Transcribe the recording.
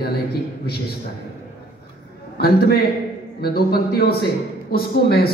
की विशेषता है। अंत में मैं दो पंक्तियों से उसको मैं।